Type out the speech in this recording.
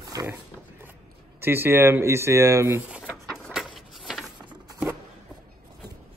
Yeah. TCM, ECM.